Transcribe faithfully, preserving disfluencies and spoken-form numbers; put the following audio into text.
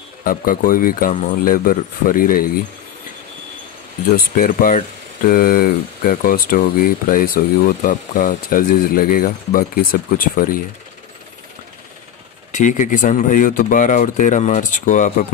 आपका कोई भी काम हो, लेबर फ्री रहेगी। जो स्पेयर पार्ट का कॉस्ट होगी, प्राइस होगी, वो तो आपका चार्जेस लगेगा, बाकी सब कुछ फ्री है। ठीक है किसान भाइयों, तो बारह और तेरह मार्च को आप अपने।